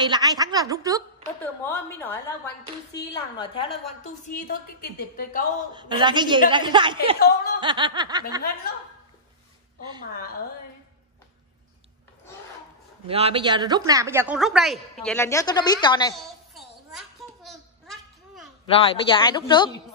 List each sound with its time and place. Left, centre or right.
0.0 s a woman's voice: centre
1.6 s a woman's voice: centre; by 5.5 s left
5.7 s a woman's voice: centre
7.2 s chuckle: left
7.6 s a woman's voice: centre
13.0 s a woman's voice: centre
16.2 s a sound: centre
18.8 s speech: centre